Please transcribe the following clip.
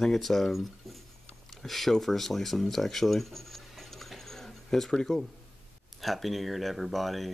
I think it's a chauffeur's license, actually. It's pretty cool. Happy New Year to everybody.